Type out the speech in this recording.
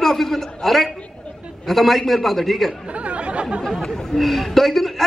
Office में, अरे ऐसा माइक मेरे पास है, ठीक है। तो एक दिन।